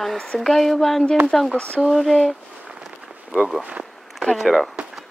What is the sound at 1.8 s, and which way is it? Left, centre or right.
Speech, centre.